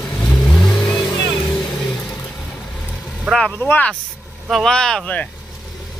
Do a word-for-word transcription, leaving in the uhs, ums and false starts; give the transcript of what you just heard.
Bravo do aço, da lava.